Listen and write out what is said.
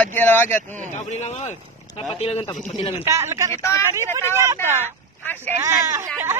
Kaya Patilangan ta, patilangan. Ito ang tinatawag na Hacienda.